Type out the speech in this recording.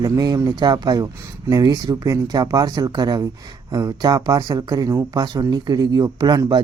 એટલે મેં એમને ચા પાયો અને 20 રૂપિયાની ચા પાર્સલ કરાવી. ચા પાર્સલ કરીને હું પાછો નીકળી ગયો પ્લન બાજુ.